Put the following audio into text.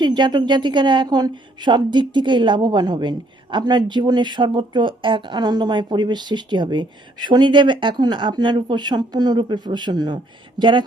জাতক জাতিকারা এখন সব দিক থেকেই লাভবান হবেন। আপনার জীবনের সর্বত্র এক আনন্দময় পরিবেশ সৃষ্টি হবে। শনিদেব এখন আপনার উপর সম্পূর্ণরূপে প্রসন্ন। যারা